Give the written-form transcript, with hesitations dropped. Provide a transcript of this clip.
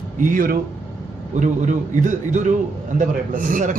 ഈ ഒരു ഒരു ഒരു ഇതൊരു എന്താ പറയുക, ബ്ലെസ്സിങ്സ്.